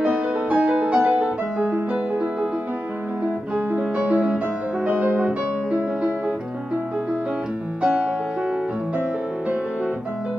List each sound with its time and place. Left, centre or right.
0.0 s music: centre
3.5 s music: right
7.8 s music: right